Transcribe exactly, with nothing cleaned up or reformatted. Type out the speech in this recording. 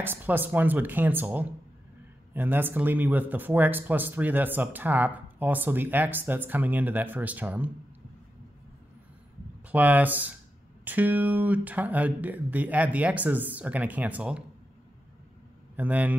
X plus ones would cancel, and that's gonna leave me with the four x plus three that's up top, also the x that's coming into that first term, plus two, uh, the, add the x's are gonna cancel, and then